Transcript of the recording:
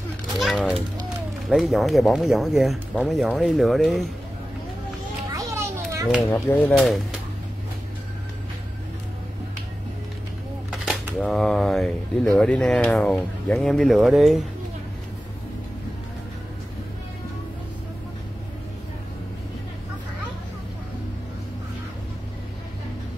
Rồi, lấy cái giỏ kìa, bỏ cái giỏ kìa, bỏ cái giỏ đi, lựa đi. Nè, Ngọc vô đây. Rồi, đi lựa đi nào, dẫn em đi lựa đi.